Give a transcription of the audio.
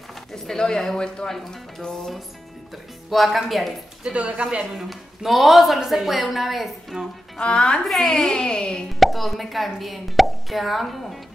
Este lo había devuelto algo mejor. 2 y 3. Voy a cambiar esto. Yo tengo que cambiar uno. No, solo se puede una vez. No. ¡André! Sí. Todos me caen bien. ¿Qué hago?